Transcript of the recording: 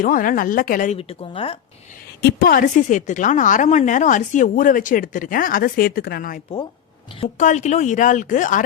அதனால் நல்லா கிளறி விட்டுக்கோங்க. இப்போ அரிசி சேர்த்துக்கலாம். நான் அரை மணி நேரம் அரிசியை ஊற வச்சு எடுத்திருக்கேன், அதை சேர்த்துக்கிறேன். நான் இப்போது 3/4 கிலோ இறாலுக்கு அரை